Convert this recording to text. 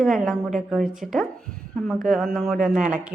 വെള്ളം കൂടിയൊക്കെ ഒഴിച്ചിട്ട് നമുക്ക് ഒന്നും കൂടി ഒന്ന് ഇളക്കി.